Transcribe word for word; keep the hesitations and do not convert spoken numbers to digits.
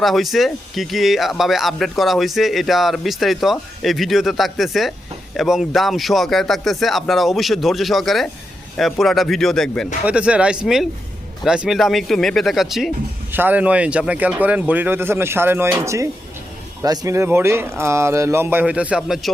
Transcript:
হয়েছে, কি কি ভাবে আপডেট করা হয়েছে, এটার বিস্তারিত এই ভিডিওতে থাকতেছে এবং দাম সহকারে থাকতেছে। আপনারা অবশ্যই ধৈর্য সহকারে পুরাটা ভিডিও দেখবেন। হইতেছে rice mill. Rice মিলটা আমি একটু মেপে দেখাচ্ছি, সাড়ে নয় ইঞ্চি। আপনি খেয়াল করেন, বডিটা হইতেছে আপনার সাড়ে নয় ইঞ্চি রাইস মিলের বডি, আর লম্বায় হইতেছে আপনার।